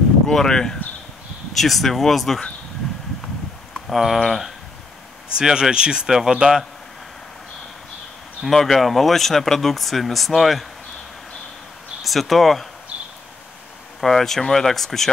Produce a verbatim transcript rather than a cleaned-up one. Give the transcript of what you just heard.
Горы, чистый воздух, свежая чистая вода, много молочной продукции, мясной. Все то, по чему я так скучаю.